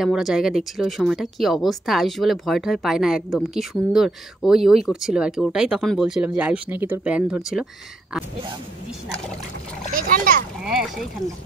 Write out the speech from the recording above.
ওরা জায়গা দেখছিল ওই সময়টা, কি অবস্থা, আয়ুষ বলে ভয় টয় পায় না একদম, কি সুন্দর ওই ওই করছিল আর কি। ওটাই তখন বলছিলাম যে আয়ুষ নাকি তোর প্যান্ট ধরছিল। সেই ঠান্ডা, হ্যাঁ সেই ঠান্ডা।